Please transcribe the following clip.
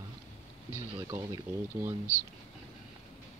These are like all the old ones.